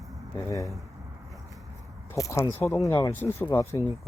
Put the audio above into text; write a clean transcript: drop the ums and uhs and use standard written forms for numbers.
예, 독한 소독약을 쓸 수가 없으니까.